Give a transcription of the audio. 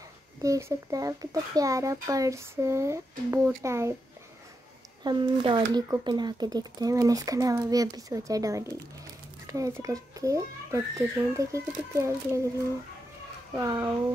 देख सकते हैं आप कितना प्यारा पर्स है, बो टाइप। हम डॉली को पहना के देखते हैं। मैंने इसका नाम अभी अभी सोचा डॉली। इसका ऐसे करके रख देते हैं। देखिए कितनी प्यारी लग रही है। वाओ।